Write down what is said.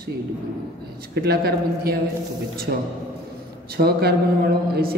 COOH. કેટલા કાર્બનથી આવે? તો કે 6. 6 કાર્બનવાળો.